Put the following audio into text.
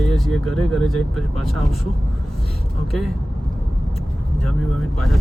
જઈએ છીએ ઘરે. ઘરે જઈને પછી પાછા આવશું. ઓકે, જમી બમીને પાછા.